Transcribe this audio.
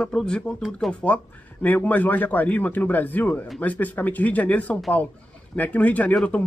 A produzir conteúdo que é o foco, né, em algumas lojas de aquarismo aqui no Brasil, mais especificamente Rio de Janeiro e São Paulo. Né, aqui no Rio de Janeiro eu estou